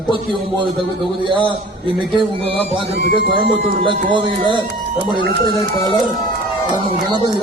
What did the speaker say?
39 தொகுதியா இன்னைக்கு உங்களெல்லாம் பாக்குறதுக்கு கோயம்புத்தூர்ல, கோவையில நம்முடைய வெற்றி வேட்பாளர் கணபதி.